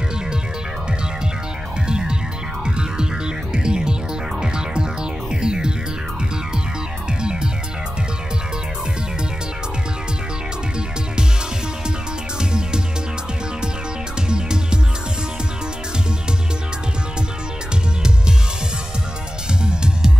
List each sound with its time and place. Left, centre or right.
1.9 s music: right
3.5 s music: right
12.4 s music: centre
14.3 s music: right
19.6 s music: right